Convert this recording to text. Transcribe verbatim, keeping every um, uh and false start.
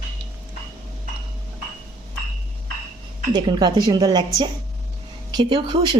দেখুন কত সুন্দর লাগছে, খেতেও খুব।